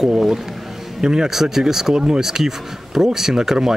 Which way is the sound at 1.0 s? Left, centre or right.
Right.